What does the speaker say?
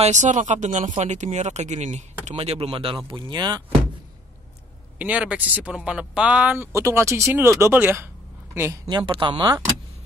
Visor lengkap dengan vanity mirror kayak gini nih. Cuma dia belum ada lampunya. Ini airbag sisi penumpang depan. Untuk laci di sini double ya. Nih, ini yang pertama.